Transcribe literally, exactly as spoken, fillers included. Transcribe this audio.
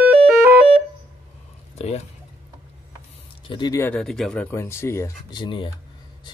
Itu ya. Jadi dia ada tiga frekuensi ya di sini ya.